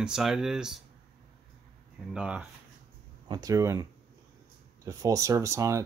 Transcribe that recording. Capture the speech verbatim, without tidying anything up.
Inside it is, and uh, went through and did full service on it.